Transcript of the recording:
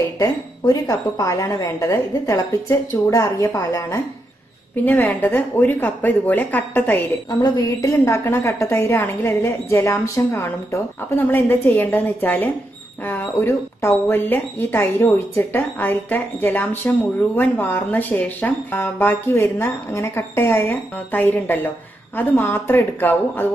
ആയിട്ട് 1 കപ്പ് പാലാണ് വേണ്ടത്. ഇത് തിളപ്പിച്ച് ചൂടാറിയ പാലാണ്. പിന്നെ വേണ്ടത് 1 കപ്പ് ഇതുപോലെ കട്ട തൈര്. നമ്മൾ വീട്ടിലുണ്ടാക്കണ കട്ട തൈരാണെങ്കിൽ അതിൽ ജലാംശം കാണും കേട്ടോ. അപ്പൊ നമ്മൾ എന്താ ചെയ്യേണ്ടതെന്ന് വെച്ചാൽ ഒരു ടവലില് ഈ തൈര് ഒഴിച്ചിട്ട് അതിലത്തെ ജലാംശം മുഴുവൻ വാർന്ന ശേഷം ബാക്കി വരുന്ന അങ്ങനെ കട്ടയായ തൈരുണ്ടല്ലോ അത് മാത്രം എടുക്കാവൂ.